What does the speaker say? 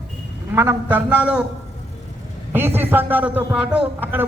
మనం ధర్నాలో బీసీ సంఘాలతో పాటు అక్కడ.